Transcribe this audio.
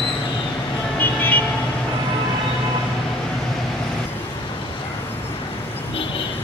(no speech)